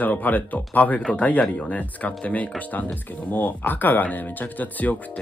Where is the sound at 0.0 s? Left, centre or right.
Left.